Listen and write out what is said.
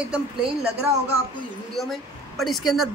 एकदम प्लेन लग रहा होगा आपको इस वीडियो में, बट इसके अंदर।